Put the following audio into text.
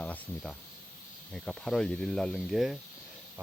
나갔습니다. 그러니까 8월 1일 날 넣은 게.